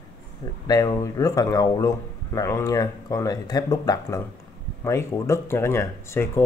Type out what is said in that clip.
Đeo rất là ngầu luôn, nặng nha. Con này thì thép đúc đặc lận, máy của Đức nha cả nhà, Seiko.